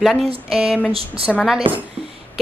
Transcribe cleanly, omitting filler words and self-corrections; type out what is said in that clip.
Plannings semanales.